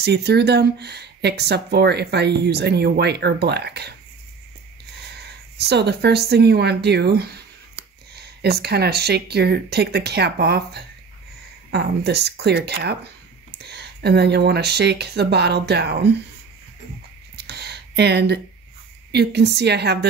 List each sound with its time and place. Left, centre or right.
0.0 s speech: right
5.6 s speech: right
17.4 s a sound: right
19.1 s speech: right